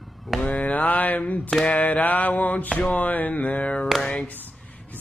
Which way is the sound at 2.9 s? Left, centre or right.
Left.